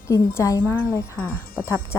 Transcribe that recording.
กินใจมากเลยค่ะ ประทับใจ